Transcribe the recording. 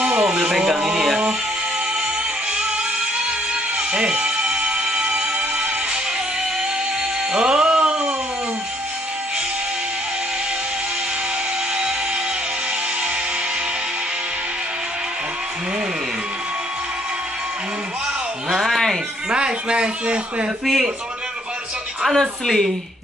Ambil pegang ini ya. Eh. Oh. Oke. Nice. Nice, nice, nice, nice. Tapi honestly,